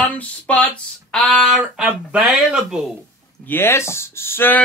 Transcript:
Some spots are available. Yes, sir.